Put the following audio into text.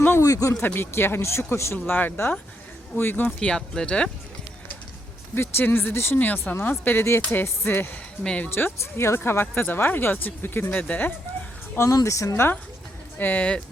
Ama uygun tabii ki, hani şu koşullarda uygun fiyatları. Bütçenizi düşünüyorsanız belediye tesisi mevcut. Yalıkavak'ta da var, Göltürkbükü'nde de. Onun dışında.